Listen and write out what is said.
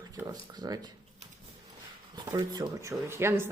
Хотіла сказати. Про цього чоловіка. Я не знаю.